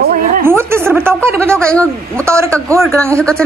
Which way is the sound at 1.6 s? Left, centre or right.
Centre.